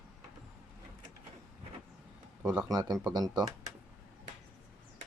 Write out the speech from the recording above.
Tulak natin pa ganito.